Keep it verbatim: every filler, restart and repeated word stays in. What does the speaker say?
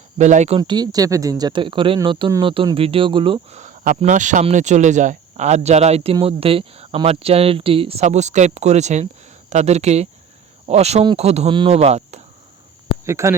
Bell আইকনটি চেপে দিন, যাতে করে নতুন নতুন ভিডিওগুলো আপনার সামনে চলে যায়। আর যারা ইতিমধ্যে আমার চ্যানেলটি সাবস্ক্রাইব করেছেন তাদেরকে অসংখ্য ধন্যবাদ। এখানে।